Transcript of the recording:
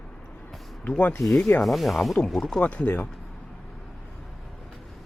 누구한테 얘기 안 하면 아무도 모를 것 같은데요.